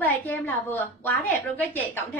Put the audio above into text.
Về cho em là vừa, quá đẹp luôn các chị, cộng thêm.